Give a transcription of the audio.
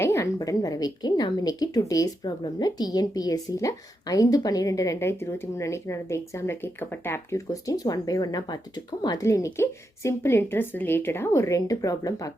அன்புடன் வரவேற்கிறேன். நாம் இன்னைக்கு டுடேஸ் ப்ராப்ளமில் டிஎன்பிஎஸ்சியில் 5/12/2023 அன்னைக்கு நடந்த எக்ஸாமில் கேட்கப்பட்ட aptitude questions one by ஒன்னாக பார்த்துட்டு இருக்கோம். அதில் இன்னைக்கு சிம்பிள் இன்ட்ரெஸ்ட் ரிலேட்டடாக ஒரு ரெண்டு ப்ராப்ளம் பார்க்க.